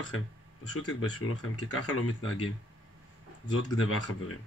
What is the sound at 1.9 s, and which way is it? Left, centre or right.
Speech, left.